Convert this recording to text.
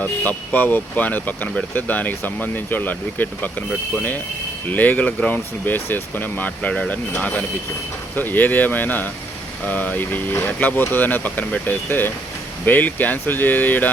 తప్ప ఒప్ప అనేది పక్కన పెడితే దానికి సంబంధించి వాళ్ళ అడ్వకేట్ని పక్కన పెట్టుకొని లీగల్ గ్రౌండ్స్ని బేస్ చేసుకుని మాట్లాడాడని నాకు అనిపించింది. సో ఏది ఏమైనా ఇది ఎట్లా పోతుంది అనేది పక్కన పెట్టేస్తే బెయిల్ క్యాన్సిల్ చేయడానికి.